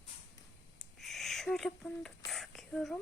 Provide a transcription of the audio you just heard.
Şöyle bunu da takıyorum.